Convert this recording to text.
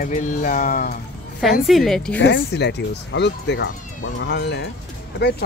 ඇවිල්ලා Fancy lettuce. Fancy lettuce අලුත් එකක්. මං අහලා නෑ. හැබැයි.